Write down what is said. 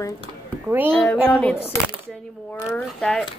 Green. We don't need the scissors anymore. That.